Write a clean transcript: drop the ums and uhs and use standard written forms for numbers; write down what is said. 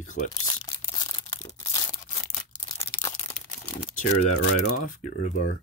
Clips. Tear that right off, get rid of our